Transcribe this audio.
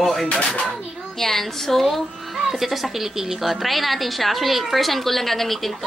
Yan. So, pati ito sa kilikili ko. Try natin siya. Actually, first time ko lang gagamitin to.